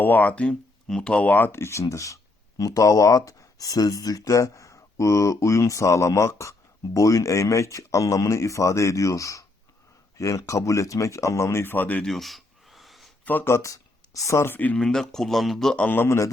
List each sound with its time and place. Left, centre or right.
0.0 s speech: left
1.5 s speech: left
1.8 s speech: left
2.6 s speech: left
11.7 s speech: left
12.0 s a sound: centre
13.3 s speech: left
13.6 s a sound: left
14.3 s speech: left
14.8 s speech: centre
16.0 s speech: left